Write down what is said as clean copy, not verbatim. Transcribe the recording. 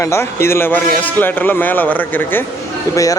வேண்டாம். இதில் பாருங்கள், எஸ்கலேட்டரில் மேலே வர்றதுக்கு இருக்குது. இப்போ.